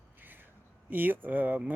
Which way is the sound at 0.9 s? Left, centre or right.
Right.